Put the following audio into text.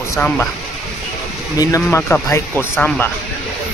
कोसांबा, मीनम्मा का भाई कोसांबा।